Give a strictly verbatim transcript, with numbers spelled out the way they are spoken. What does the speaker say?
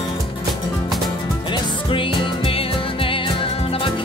And it's screaming.